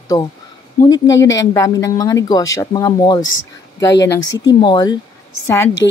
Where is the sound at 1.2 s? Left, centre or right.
Centre.